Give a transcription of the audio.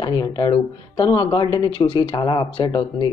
అని అంటాడు. తను ఆ గార్డెన్ని చూసి చాలా అప్సెట్ అవుతుంది.